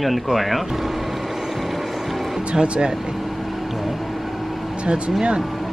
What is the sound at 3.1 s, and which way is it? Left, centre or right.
Vehicle, centre.